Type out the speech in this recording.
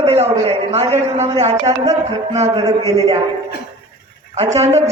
सभेला उभे राहिले. माझ्या जीवनामध्ये अचानक घटना घडत गेलेल्या आहेत. अचानक.